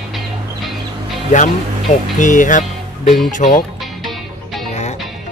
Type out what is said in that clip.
ย้ำ6ทีครับดึงโชค นะฮะ